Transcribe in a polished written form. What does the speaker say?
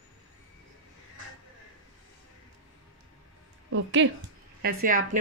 Okay, ऐसे आपने।